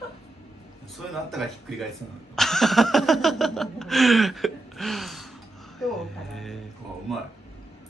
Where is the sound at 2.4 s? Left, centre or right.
Centre.